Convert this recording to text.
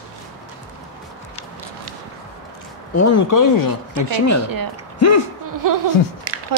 Onu koymuyor. Ekşimiyor. Ekşiyor.